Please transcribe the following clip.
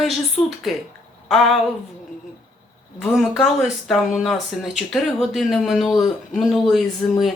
Майже сутки. А вимикалось там у нас і на 4 години минулої зими.